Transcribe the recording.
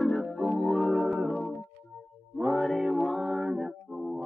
Wonderful world. What a wonderful